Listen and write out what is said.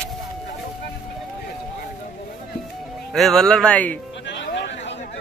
ଏ ବଲ୍ଲର ଭାଇ।